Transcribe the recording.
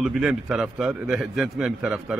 Bilen bir taraftar ve centilmen bir taraftar.